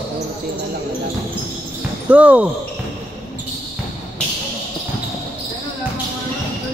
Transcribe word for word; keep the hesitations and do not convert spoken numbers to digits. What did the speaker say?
Konti na lang lang. Two.